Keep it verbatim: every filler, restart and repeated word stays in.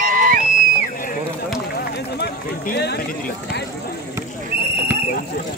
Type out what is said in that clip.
Twenty thirty three.